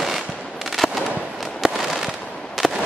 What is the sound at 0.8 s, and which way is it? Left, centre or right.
Fireworks, centre.